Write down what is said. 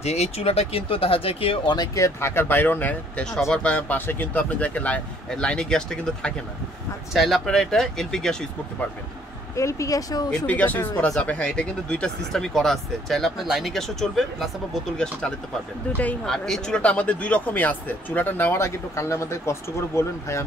যে এই চুলাটা কিন্তু দেখা যায় কি অনেকে ঢাকার বাইরেও নেয়, তাই সবার বাসায় কিন্তু আপনি যাকে লাইনে গ্যাসটা কিন্তু থাকে না, চাইলে আপনারা এটা LP gas use করতে পারবেন। এলপি গ্যাসও LP gas use করা যাবে। হ্যাঁ, এটা কিন্তু দুইটা সিস্টেমই করা আছে, চাইলে আপনি লাইনে গ্যাসও চলবে, প্লাস আবার বোতল গ্যাসও চালাতে পারবেন, দুটাই হবে। আর এই চুলাটা আমাদের দুই রকমই আছে। চুলাটা নেওয়ার আগে একটু কালকে আমাদের কষ্ট করে বলবেন ভাই।